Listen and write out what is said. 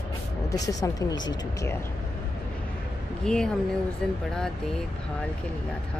This is something easy to care. ये हमने उस दिन बड़ा देखभाल के लिया था।